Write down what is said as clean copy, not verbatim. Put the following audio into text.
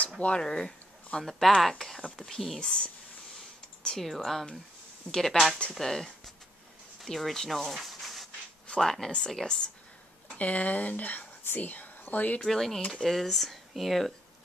Water on the back of the piece to get it back to the original flatness, I guess. And let's see, all you'd really need is you